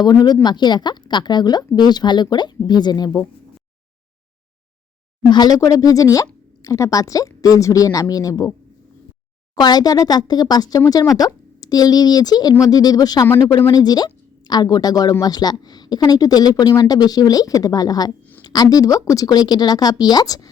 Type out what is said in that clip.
লবণ হলুদ মাখিয়ে রাখা কাঁকড়াগুলো বেশ ভালো করে ভেজে নেব। ভালো করে ভেজে নিয়ে একটা পাত্রে তেল ঝরিয়ে নামিয়ে নেব। কড়াইতে আরও 4 থেকে 5 চামচের মতো তেল দিয়ে দিয়েছি। এর মধ্যে দিয়ে দেবো সামান্য পরিমাণে জিরে আর গোটা গরম মশলা। এখানে একটু তেলের পরিমাণটা বেশি হলেই খেতে ভালো হয়। আর দিয়ে দেবো কুচি করে কেটে রাখা পেঁয়াজ।